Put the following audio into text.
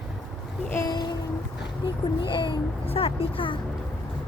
นี่เอง นี่คุณนี่เอง สวัสดีค่ะ